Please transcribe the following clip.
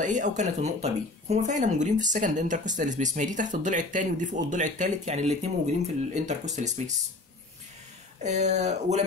A أو كانت النقطة B، هما فعلا موجودين في ال second intercostal space. ما هي دي تحت الضلع الثاني ودي فوق الضلع الثالث، يعني الاثنين موجودين في ال intercostal space. ولما.